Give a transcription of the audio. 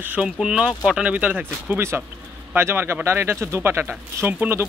সম্পূর্ণ কটনের ভিতরে থাকছে, খুবই সফট পায়জামার কাপড়। আর এটা হচ্ছে দোপাট্টাটা, সম্পূর্ণ।